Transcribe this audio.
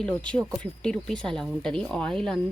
వచ్చి ఒక 50 రూపీస్ అలా ఉంటుంది. ఆయిల్.